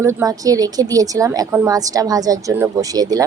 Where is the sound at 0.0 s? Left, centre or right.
Centre.